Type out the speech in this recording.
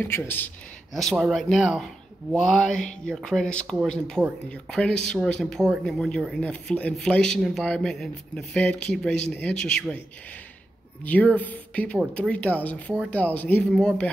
Interest. That's why right now, why your credit score is important. Your credit score is important when you're in an inflation environment and the Fed keep raising the interest rate. Your people are 3,000, 4,000, even more behind.